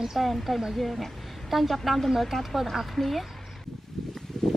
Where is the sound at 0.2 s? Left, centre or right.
Centre.